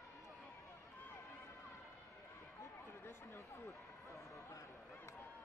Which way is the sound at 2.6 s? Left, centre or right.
Left.